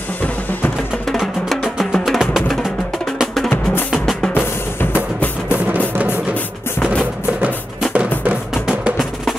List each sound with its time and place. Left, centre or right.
1.2 s music: centre
7.9 s music: right